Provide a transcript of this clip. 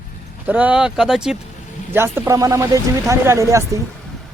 तर कदाचित जास्त प्रमाणामध्ये जीवितहानी झालेली असती.